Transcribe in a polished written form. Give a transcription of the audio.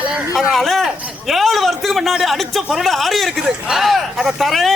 அதனால 7 வருஷத்துக்கு முன்னாடி அடிச்ச பொருளை ஆறி இருக்குது, அதை தரேன்.